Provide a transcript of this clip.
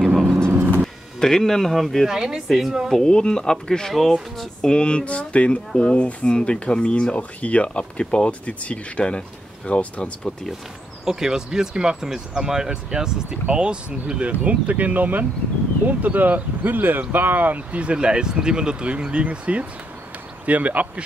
Gemacht. Drinnen haben wir den Boden abgeschraubt und den Ofen, den Kamin auch hier abgebaut, die Ziegelsteine raustransportiert. Okay, was wir jetzt gemacht haben, ist einmal als erstes die Außenhülle runtergenommen. Unter der Hülle waren diese Leisten, die man da drüben liegen sieht. Die haben wir abgeschraubt.